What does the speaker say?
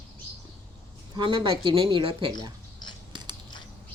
ถ้าแม่ใบกินไม่มีรสเผ็ดอะ